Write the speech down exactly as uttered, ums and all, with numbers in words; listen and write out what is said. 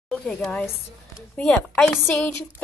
Okay, guys, we have Ice Age.